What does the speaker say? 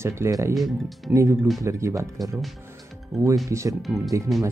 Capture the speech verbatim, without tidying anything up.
Shirt ले रहा है, ये navy blue colour की बात कर रहा हूँ। वो एक टी शर्ट देखने में।